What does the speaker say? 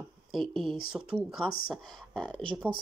Et surtout grâce, je pense.